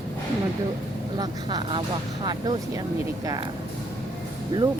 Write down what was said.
มาดูราคาอะโวคาโดที่อเมริกา ลูก